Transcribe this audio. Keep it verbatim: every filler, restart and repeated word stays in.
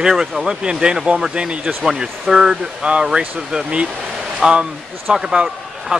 Here with Olympian Dana Vollmer. Dana, you just won your third uh, race of the meet. Um, just talk about how